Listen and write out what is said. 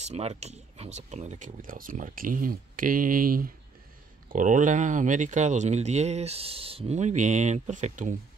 Smarky. Vamos a ponerle aquí without Smarky. Ok. Corolla América 2010. Muy bien, perfecto.